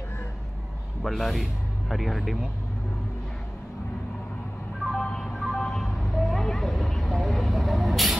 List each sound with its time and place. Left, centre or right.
1.0 s speech: centre
5.0 s music: centre